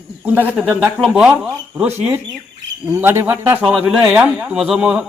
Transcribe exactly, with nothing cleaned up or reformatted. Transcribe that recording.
কোন জায়গাতে দেন ডাক নম্বর, রসিদ, মাটি পাট্টা সব আমি লই আয়াম তোমার জন্ম।